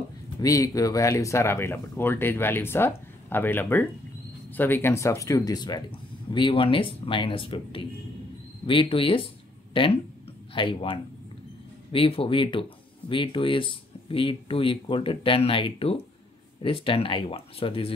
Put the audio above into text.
V values are available, voltage values are available. So we can substitute this value. V1 is minus 50, V2 is 10 I1, V2 is V2 equal to 10 I2, it is 10 I1. So this